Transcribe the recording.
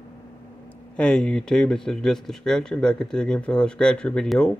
Hey YouTube, this is Just the Scratcher back at you again for another Scratcher video.